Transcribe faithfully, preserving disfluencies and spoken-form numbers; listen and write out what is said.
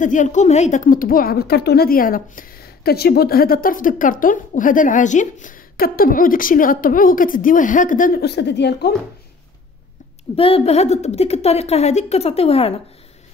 ديالكم هايداك مطبوعة بالكرتونه ديالها. كتجيبوا هذا الطرف ديال الكرتون وهذا العجين، كطبعوا داكشي اللي غطبعوه وكتديوه هكذا للاستاذه ديالكم بهذا بديك الطريقة هذيك كتعطيوها لها.